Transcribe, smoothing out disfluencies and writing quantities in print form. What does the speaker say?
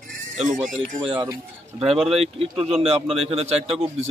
এলোপাতাড়ি কোবাই। আর ড্রাইভাররা একটুর জন্য আপনার এখানে 4টা কোপ দিছে।